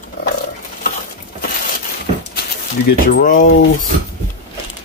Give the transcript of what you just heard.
You get your rolls.